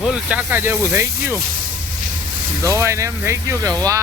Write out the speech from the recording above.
ફૂલ ચાકા જેવું થઈ ગયું, ધોવાઈને એમ થઈ ગયું કે વાહ.